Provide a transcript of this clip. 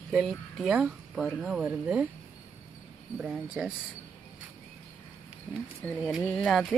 ஹெல்த்தியாக பாருங்கள் வருது பிரான்ச்சஸ். இதில் எல்லாத்துலேயும்.